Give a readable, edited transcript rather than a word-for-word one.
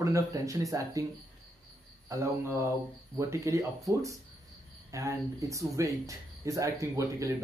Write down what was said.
Component of tension is acting along vertically upwards, and its weight is acting vertically.